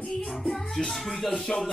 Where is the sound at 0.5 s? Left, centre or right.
Centre.